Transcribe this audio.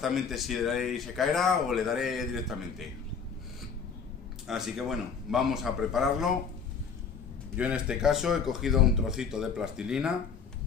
Si le daré y se caerá o le daré directamente. Así que bueno, vamos a prepararlo. Yo en este caso he cogido un trocito de plastilina.